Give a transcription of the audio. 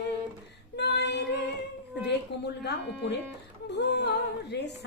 নয় রে, রে কোমল গা উপরে ভুয়ো রে।